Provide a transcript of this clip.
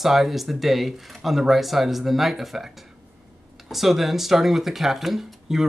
Side is the day, on the right side is the night effect. So then, starting with the captain, you would